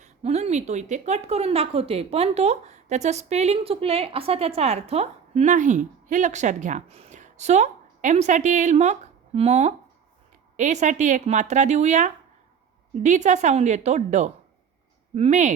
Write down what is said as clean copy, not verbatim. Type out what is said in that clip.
म्हणून मी तो इथे कट करून दाखवते, पण तो त्याचं स्पेलिंग चुकलं आहे असा त्याचा अर्थ नाही, हे लक्षात घ्या. सो एमसाठी येईल मग म, एसाठी एक मात्रा देऊया, डीचा साऊंड येतो ड, मेड.